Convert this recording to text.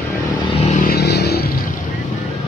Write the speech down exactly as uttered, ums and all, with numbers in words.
(no speech)